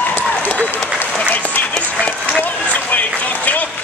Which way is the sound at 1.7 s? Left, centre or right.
Left.